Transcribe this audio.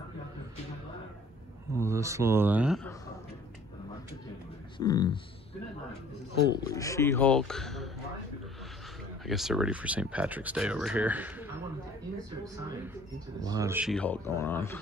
A little this, a little that. Holy She-Hulk. I guess they're ready for St. Patrick's Day over here. A lot of She-Hulk going on.